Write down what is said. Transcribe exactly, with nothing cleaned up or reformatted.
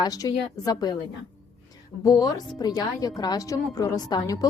Покращує запилення. Бор сприяє кращому проростанню.